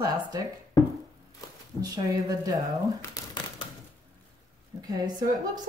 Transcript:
Plastic and show you the dough. Okay, so it looks